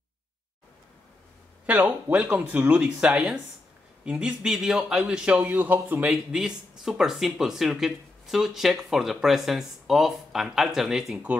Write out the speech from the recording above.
Hello, welcome to Ludiq Science. In this video I will show you how to make this super simple circuit to check for the presence of an alternating current.